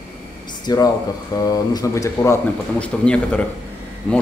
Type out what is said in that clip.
В стиралках нужно быть аккуратным, потому что в некоторых